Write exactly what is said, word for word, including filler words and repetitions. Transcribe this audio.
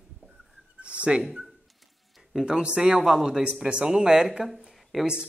cem. Então, cem é o valor da expressão numérica. Eu